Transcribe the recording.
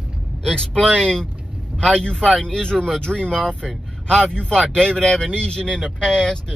Explain how you fighting Israil Madrimov and how have you fought David Avanesyan in the past.